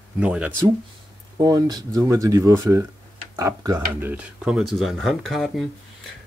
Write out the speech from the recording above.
Neu dazu. Und somit sind die Würfel abgehandelt. Kommen wir zu seinen Handkarten.